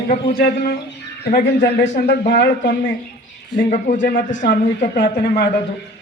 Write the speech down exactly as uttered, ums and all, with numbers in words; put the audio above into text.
ಲಿಂಗ ಪೂಜೆ ಅದನ್ನು ಇವಾಗಿನ ಜನ್ರೇಷನ್ದಾಗ ಭಾಳ ಕಮ್ಮಿ, ಲಿಂಗ ಪೂಜೆ ಮತ್ತು ಸಾಮೂಹಿಕ ಪ್ರಾರ್ಥನೆ ಮಾಡೋದು.